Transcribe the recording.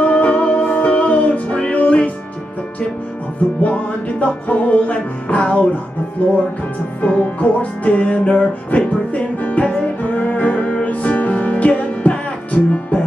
Release, dip the tip of the wand in the hole, and out on the floor comes a full course dinner. Paper thin papers, get back to bed.